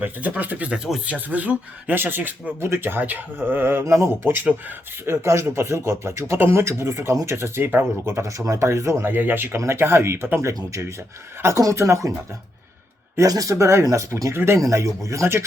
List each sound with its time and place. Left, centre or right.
0.0 s speech: right
2.6 s speech: right
5.0 s speech: right
9.0 s speech: right
10.5 s speech: right
13.2 s speech: right
14.6 s speech: right